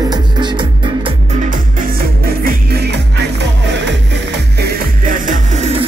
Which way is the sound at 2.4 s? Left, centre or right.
Right.